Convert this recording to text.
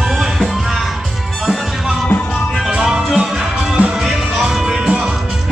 មួយថាបើសិនជាបងប្អូនទាំងអស់គ្នាប្រឡងជាប់ណាបងប្អូនទាំងគ្នាប្រឡងចម្រៀងជាប់។